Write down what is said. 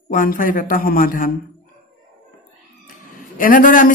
15 এটা সমাধান। এনেদৰে আমি।